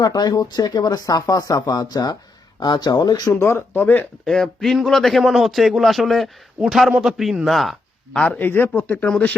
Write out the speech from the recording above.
পুরাটাই হচ্ছে একেবারে সাফা সাফা। আচ্ছা আচ্ছা, অনেক সুন্দর। তবে প্রিন্ট গুলো দেখে মনে হচ্ছে এগুলো আসলে উঠার মতো প্রিন্ট না। আর এই যে প্রত্যেকটার মধ্যে।